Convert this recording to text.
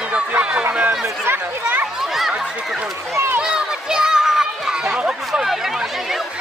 Dat hij ook kon mudrunnen. Hartstikke goed. Je mag op je bootje, maar hier.